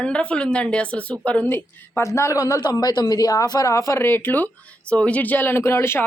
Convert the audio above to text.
Wonderful ఉందండి, అసలు super ఉంది. 1499 ఆఫర్ రేట్లు. సో విజిట్ చేయాలనుకునే వాళ్ళు షాప్.